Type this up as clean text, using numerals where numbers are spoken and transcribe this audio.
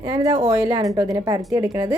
ഞാനിതാ ഓയിലാണ് കേട്ടോ ഇതിനെ പരത്തിയെടുക്കുന്നത്.